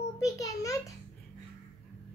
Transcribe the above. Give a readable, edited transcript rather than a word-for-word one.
Cannot.